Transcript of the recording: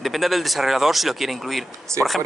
Depende del desarrollador si lo quiere incluir. Por ejemplo,